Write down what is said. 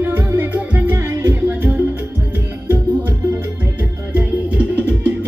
น้องแต่คบกันได้บ่ทนเบิ่งเหตุเบิ่งผลคงไปกันบ่ได้